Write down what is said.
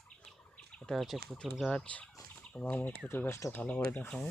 এটা হচ্ছে কচুর গাছ। তোমার কচুর গাছটা ভালো করে দেখাও।